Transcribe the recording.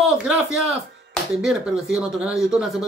Gracias. Que estén bien, espero que sigan nuestro canal de YouTube.